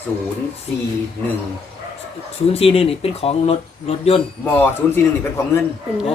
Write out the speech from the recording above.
041 041นี่เป็นของรถยนต์ บอ041นี่เป็นของเงิน เป็น